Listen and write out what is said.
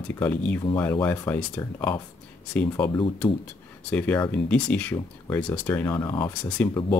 Even while Wi-Fi is turned off. Same for Bluetooth. So if you're having this issue where it's just turning on and off, it's a simple bug.